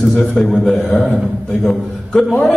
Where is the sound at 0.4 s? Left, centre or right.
Centre.